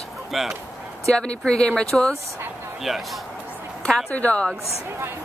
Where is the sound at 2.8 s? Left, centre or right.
Centre.